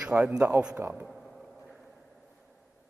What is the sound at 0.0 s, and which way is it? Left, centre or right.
Speech, centre.